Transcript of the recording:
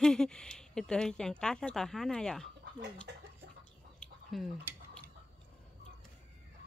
Tôi chẳng cá sao tao há này vậy. Ừ.